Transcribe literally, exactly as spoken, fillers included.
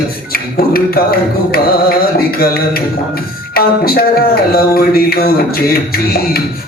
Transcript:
చిగురుటాకు బాలికలను అక్షరాల ఒడిలో చేర్చి.